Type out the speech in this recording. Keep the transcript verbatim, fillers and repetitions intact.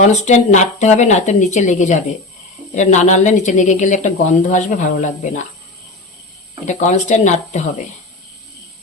Constant নাড়তে হবে, না তো নিচে লেগে যাবে। এটা না নাড়লে নিচে লেগে গেলে একটা গন্ধ আসবে, ভালো লাগবে না। এটা কনস্ট্যান্ট নাড়তে হবে।